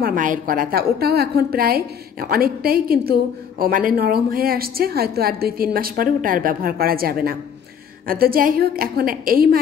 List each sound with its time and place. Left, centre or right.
0.0 s a woman's voice: right